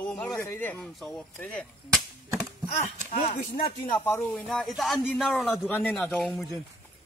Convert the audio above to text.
Moi sabi de. Sabo. Sabi de. Moi koise na tui naparu na, eta andi naro la dukan te najabo moi jun.